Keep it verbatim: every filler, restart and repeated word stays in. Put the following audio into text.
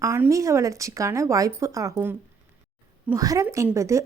ஆன்மீக வளர்ச்சிக்கான வாய்ப்பு ஆகும். முஹர்ரம் என்பது.